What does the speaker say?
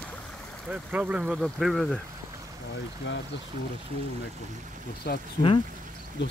To je problem vodoprivrede. Pa izgleda da su u rasulu nekom. Do sad su.